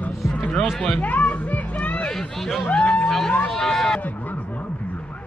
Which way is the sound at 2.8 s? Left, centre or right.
Left.